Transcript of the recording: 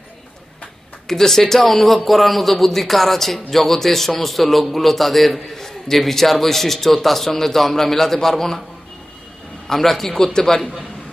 কিন্তু সেটা অনুভব করার মতো বুদ্ধি কার আছে? জগতের সমস্ত লোকগুলো তাদের যে বিচার বৈশিষ্ট্য তার সঙ্গে তো আমরা মেলাতে পারবো না। আমরা কি করতে পারি?